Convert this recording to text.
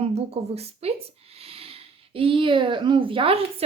Бамбукових спиць. І, ну, в'яжеться.